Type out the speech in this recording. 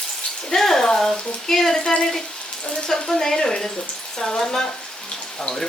ഇത് കുക്ക് ചെയ്തെടുക്കാനായിട്ട് ഒരു സ്വല്പം നേരം എടുക്കും സാധാരണ. ഒരു.